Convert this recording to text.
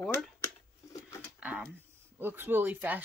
Looks really